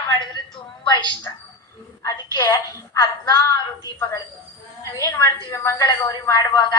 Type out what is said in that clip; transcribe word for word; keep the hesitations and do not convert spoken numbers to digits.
ಮಾಡಿದ್ರೆ ತುಂಬಾ ಇಷ್ಟ. ಅದಕ್ಕೆ ಹದ್ನಾರು ದೀಪಗಳು. ನಾವೇನ್ ಮಾಡ್ತೀವಿ ಮಂಗಳಗೌರಿ ಮಾಡುವಾಗ?